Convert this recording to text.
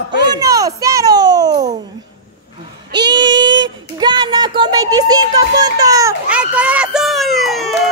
1-0. Y gana con 25 puntos el color azul.